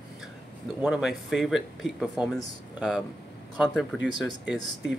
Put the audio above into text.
One of my favorite peak performance content producers is Steve.